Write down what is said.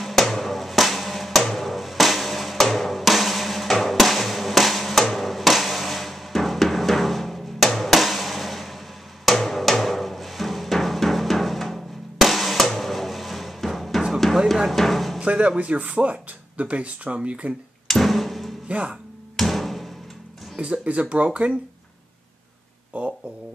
So play that with your foot, the bass drum. You can, yeah. Is it broken? Uh-oh.